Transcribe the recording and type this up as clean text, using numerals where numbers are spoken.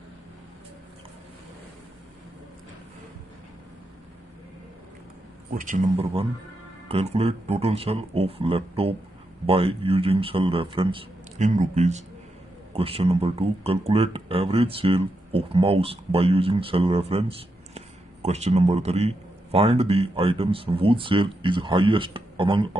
Question number 1. Calculate total sale of laptop by using cell reference in rupees. Question number 2. Calculate average sale of mouse by using cell reference. Question number 3. Find the items whose sale is highest among